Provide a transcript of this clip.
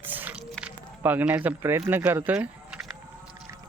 बघण्याचा प्रयत्न करतोय.